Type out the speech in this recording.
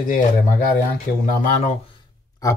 Vedere magari anche una mano a